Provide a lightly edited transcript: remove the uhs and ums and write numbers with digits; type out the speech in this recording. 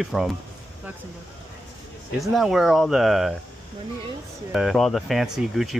From? Luxembourg. Isn't that where all the money is? Yeah. All the fancy Gucci